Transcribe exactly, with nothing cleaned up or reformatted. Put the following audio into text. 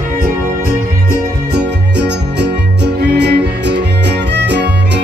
(no speech)